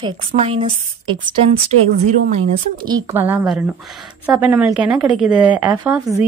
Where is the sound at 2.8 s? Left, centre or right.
Centre.